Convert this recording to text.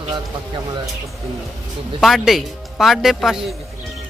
পাখি আমরা প্রতিদিন Per day? Per day.